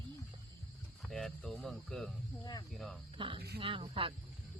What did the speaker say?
แต่ตัวเมืองเกิ้งพี่น้อง ค่ะงามค่ะ